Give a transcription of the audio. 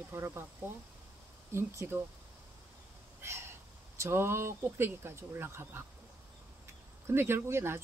벌어봤고 인기도 저 꼭대기까지 올라가 봤고, 근데 결국에.